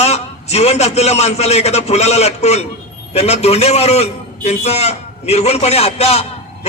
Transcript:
जिवंत असलेल्या माणसाला एखाद्या फुलाला लटकून, त्यांना धोंडे मारून त्यांचं निर्घृणपणे हत्या.